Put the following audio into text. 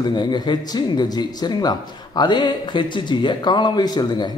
எழுதுங்க. இங்கே ஹெச், இங்கே ஜி, சரிங்களா? அதே ஹெச்ஜியை காலம் வைஸ் எழுதுங்க.